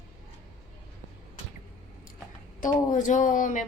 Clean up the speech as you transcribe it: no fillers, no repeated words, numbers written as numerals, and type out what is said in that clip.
તો જો મેં.